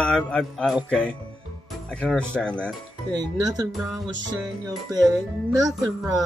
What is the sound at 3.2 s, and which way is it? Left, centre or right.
Speech, centre.